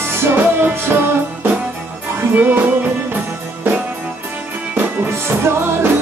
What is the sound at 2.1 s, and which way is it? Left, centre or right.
Music, right.